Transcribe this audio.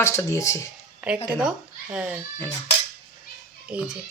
পাঁচটা দিয়েছি। আর একটা দাও। হ্যাঁ, এই যে।